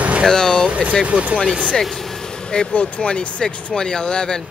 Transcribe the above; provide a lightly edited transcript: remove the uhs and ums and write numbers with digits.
Hello, it's April 26, 2011.